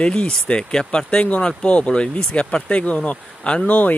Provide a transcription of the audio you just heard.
Le liste che appartengono al popolo, le liste che appartengono a noi.